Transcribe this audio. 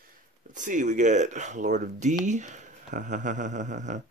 Let's see, we got Lord of D.